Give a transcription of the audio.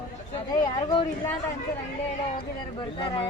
ಅದೇ ಯಾರಿಗೋ ಅವ್ರು ಇಲ್ಲ ಅಂತ ಅನ್ಸರ್, ಇಲ್ಲೇ ಎಲ್ಲೋ ಹೋಗಿದಾರೆ, ಬರ್ತಾರೆ.